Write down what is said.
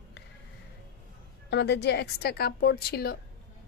আমাদের যে এক্সট্রা কাপড় ছিল।